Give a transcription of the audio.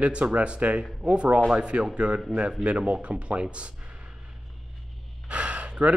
It's a rest day. Overall, I feel good and have minimal complaints. Greta.